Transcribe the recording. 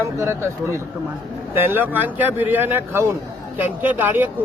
काम करत असतील, त्या लोकांच्या बिर्याण्या खाऊन त्यांच्या दाढी.